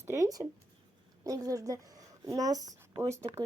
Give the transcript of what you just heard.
Сторінці, як завжди, у нас ось такий.